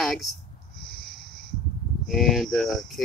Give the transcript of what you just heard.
And